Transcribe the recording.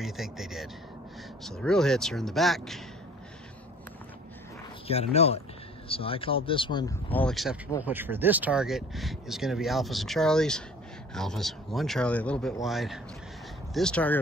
You think they did. So the real hits are in the back. You got to know it. So I called this one all acceptable, which for this target is going to be alphas and Charlies. Alphas, one Charlie, a little bit wide. This target